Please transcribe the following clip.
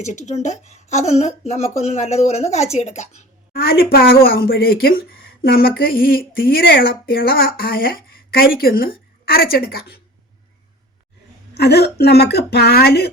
വെച്ചിട്ടുണ്ട്. അതൊന്ന് നമുക്കൊന്ന് നല്ലതുപോലെ ഒന്ന് കാച്ചിയെടുക്കാം. പാല് പാകമാകുമ്പോഴേക്കും നമുക്ക് ഈ തീരെ ഇളവായ കരിക്കൊന്ന് അരച്ചെടുക്കാം. അത് നമുക്ക് പാല്.